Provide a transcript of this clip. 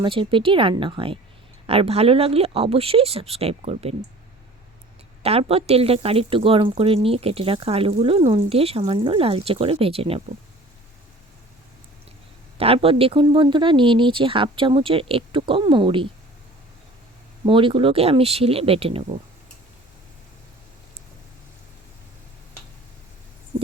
মাছের পেটি রান্না হয়। আর ভালো লাগলে অবশ্যই সাবস্ক্রাইব করবেন। তারপর তেলটাকে আরেকটু গরম করে নিয়ে কেটে রাখা আলুগুলো নুন দিয়ে সামান্য লালচে করে ভেজে নেব। তারপর দেখুন বন্ধুরা, নিয়ে নিয়েছি হাফ চামচের একটু কম মৌরি। মৌরিগুলোকে আমি শিলে বেটে নেব।